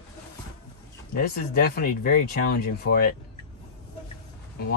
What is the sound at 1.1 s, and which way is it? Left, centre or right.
Speech, left.